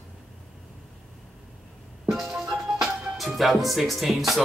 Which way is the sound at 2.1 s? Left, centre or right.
Centre.